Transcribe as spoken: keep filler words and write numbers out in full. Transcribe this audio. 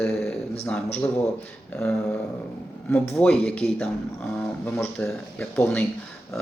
Не знаю, можливо, Mobvoi, який там ви можете як повний.